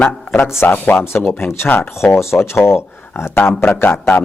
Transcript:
รักษาความสงบแห่งชาติคสช.ตามประกาศตาม